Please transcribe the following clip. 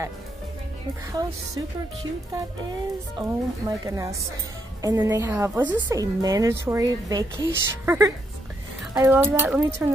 Look how super cute that is. Oh my goodness. And then they have, what does this say? Mandatory vacay shirts. I love that. Let me turn